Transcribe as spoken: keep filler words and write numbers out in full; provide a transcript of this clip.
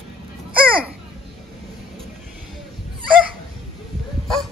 Uh.